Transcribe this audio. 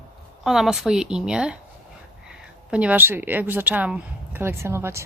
Ona ma swoje imię, ponieważ jak już zaczęłam kolekcjonować.